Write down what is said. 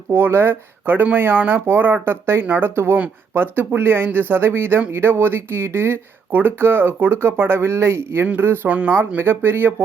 போல கடுமையான போராட்டத்தை நடத்துவோம். 10.5% இடஒதுக்கீடு கொடுக்கப்படவில்லை என்று சொன்னால் மிகப்பெரிய.